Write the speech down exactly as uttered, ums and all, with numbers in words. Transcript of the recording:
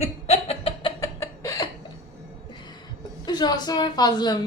সবসময় ফাজলামি।